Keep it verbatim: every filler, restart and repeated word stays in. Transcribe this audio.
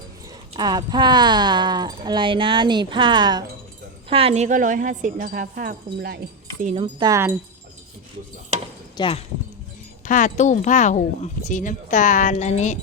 อ่าผ้า อะไรนะนี่ผ้า ผ้านี้ก็ร้อยห้าสิบนะคะ ผ้าคลุมไหล่สีน้ำตาล จ้ะ ผ้าตุ้มผ้าห่มสีน้ำตาลอันนี้